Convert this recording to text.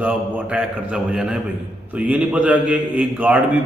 वो अटैक करता है वजाइना पे ही। तो ये नहीं पता कि एक गार्ड भी।